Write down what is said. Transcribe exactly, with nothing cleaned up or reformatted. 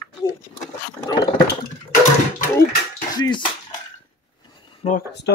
Oh, oh, jeez. Knocking stuff.